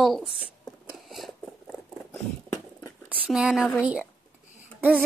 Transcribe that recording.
This man over here. This